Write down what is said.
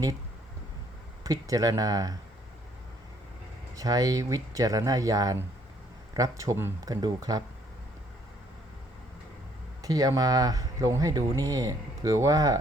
นิจ พิจารณา ใช้วิจารณญาณ รับชมกันดูครับ ที่เอามาลงให้ดูนี่เผื่อว่า